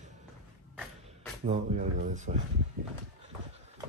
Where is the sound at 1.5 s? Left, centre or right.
Right.